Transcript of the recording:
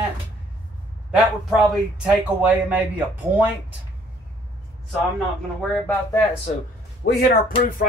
That would probably take away maybe a point. So I'm not going to worry about that. So we hit our proof right.